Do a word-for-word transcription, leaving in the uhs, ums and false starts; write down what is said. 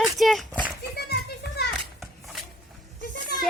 হচ্ছে।